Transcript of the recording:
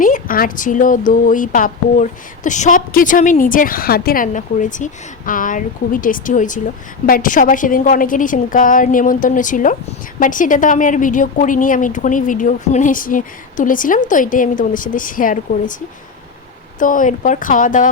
আর ছিল দই, পাঁপড়, তো সব কিছু আমি নিজের হাতে রান্না করেছি আর খুবই টেস্টি হয়েছিল। বাট সবার সেদিনকে অনেকেরই সেদিনকার নেমন্তন্ন ছিল, বাট সেটা তো আমি আর ভিডিও করিনি, আমি একটুখানি ভিডিও মানে তুলেছিলাম, তো এটাই আমি তোমাদের সাথে শেয়ার করেছি। তো এরপর খাওয়া দাওয়া।